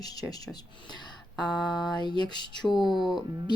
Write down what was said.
ще щось. А якщо